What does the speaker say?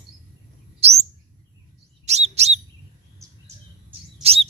(no speech)